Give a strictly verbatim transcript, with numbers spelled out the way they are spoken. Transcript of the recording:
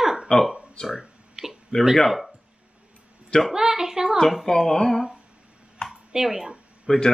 Oh, sorry. There we go. Don't, What? I fell off. Don't fall off. There we go. Wait, did